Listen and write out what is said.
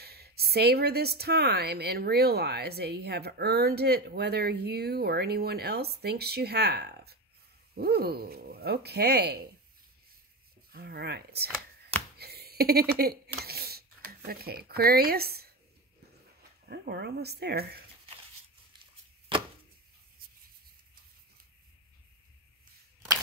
Savor this time and realize that you have earned it, whether you or anyone else thinks you have. Ooh, okay. All right. Okay, Aquarius. Oh, we're almost there.